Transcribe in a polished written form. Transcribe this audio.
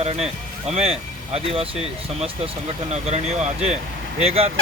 કારણે અમે આદિવાસી સમસ્ત સંગઠન અગ્રણીઓ આજે ભેગા.